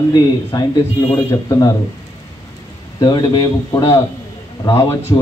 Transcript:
మంది సైంటిస్టులు కూడా చెప్తున్నారు థర్డ్ వేవ్ కూడా రావచ్చు.